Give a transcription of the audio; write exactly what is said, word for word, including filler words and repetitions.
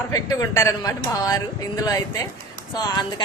పర్ఫెక్ట్గా ఉంటారనమాట మా వారు ఇందులో అయితే. సో అందుకని.